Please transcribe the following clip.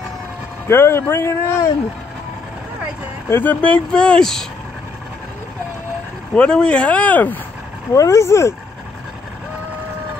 Gary, bring it in. It's a big fish. What do we have? What is it?